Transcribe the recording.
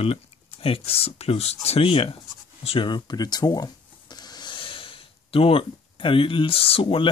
X plus 3. Och så gör vi upp i 2. Då är det ju så lätt.